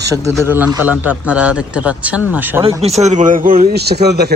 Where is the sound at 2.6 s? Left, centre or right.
Centre.